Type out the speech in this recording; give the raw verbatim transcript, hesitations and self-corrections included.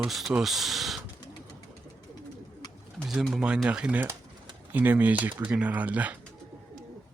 Ağustos. Bizim bu manyak yine inemeyecek bugün herhalde.